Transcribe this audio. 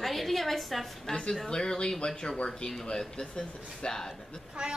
I need to get my stuff back. This is literally what you're working with. This is sad. Kyle.